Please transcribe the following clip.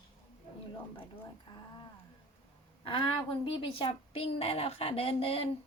มีร่มไปด้วยค่ะ คุณพี่ไปช้อปปิ้งได้แล้วค่ะ เดินเดิน